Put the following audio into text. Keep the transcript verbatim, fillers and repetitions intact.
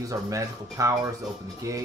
Use our magical powers to open the gate.